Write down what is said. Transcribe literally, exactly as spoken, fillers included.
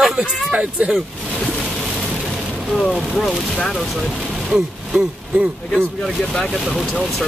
Elvis tattoo. Oh, bro, it's bad outside. Mm, mm, mm, I guess we gotta get back at the hotel and start.